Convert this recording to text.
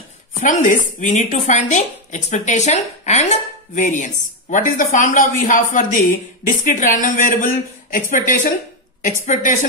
From this, we need to find the expectation and variance. What is the formula we have for the discrete random variable expectation? Expectation.